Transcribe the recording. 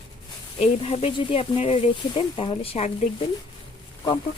এইভাবে যদি আপনারা রেখে দেন তাহলে শাক দেখবেন কমপক্ষে।